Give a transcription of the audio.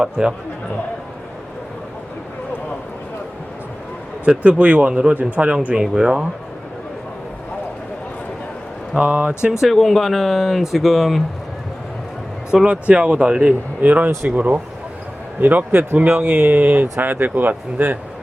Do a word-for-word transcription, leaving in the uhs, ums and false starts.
같아요. 네. 제트브이원으로 지금 촬영 중이고요. 아, 침실 공간은 지금 솔라티하고 달리 이런 식으로 이렇게 두 명이 자야 될 것 같은데.